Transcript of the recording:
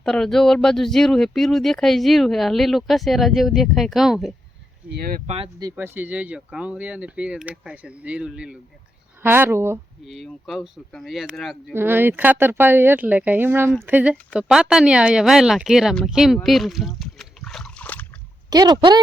તરત જો ઓલ બાજુ જીરું હે, પીરું દેખાય જીરું હે, આ લીલું કસેરા જેવું દેખાય ઘઉં હે. એ હવે 5 દી પછી જોઈજો, ઘઉં રહ્યા ને પીરે દેખાય છે, જીરું લીલું દેખાય. હારું હો. એ હું કઉ છું, તમે યાદ રાખજો. હા, એ ખાતર પાવી એટલે કઈ હમણાં થઈ જાય તો પાતા નહીં આવે વાયલા કેરામાં કેમ પીરું છે કેરો ભરાય.